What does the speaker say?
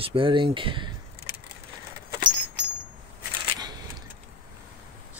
Bearing.